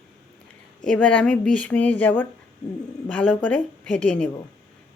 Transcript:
এবার আমি 20 মিনিট যাবৎ ভালো করে ফেটিয়ে নেব।